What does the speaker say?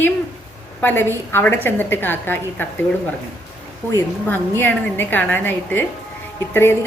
പല്ലവി അവിടെ ചെന്നിട്ട് കാക്ക ഈ തത്തയോടും പറഞ്ഞു, ഓ എന്ത് ഭംഗിയാണ് നിന്നെ കാണാനായിട്ട്, ഇത്രയധികം.